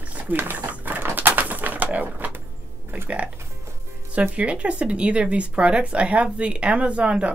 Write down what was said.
Squeeze out like that. So if you're interested in either of these products, I have the Amazon.